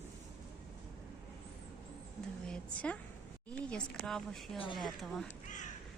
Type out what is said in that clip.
Дивіться. І яскраво фіолетова.